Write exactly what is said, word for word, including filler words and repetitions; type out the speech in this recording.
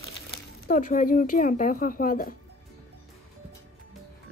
倒出来就是这样白花花的。